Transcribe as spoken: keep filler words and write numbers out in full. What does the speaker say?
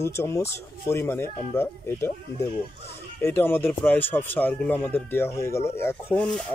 দু চামচ পরিমাণে আমরা এটা দেব। এটা আমাদের প্রায় সব সারগুলো আমাদের দেওয়া হয়ে গেল। এখন।